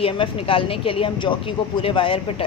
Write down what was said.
EMF निकालने के लिए हम जॉकी को पूरे वायर पे।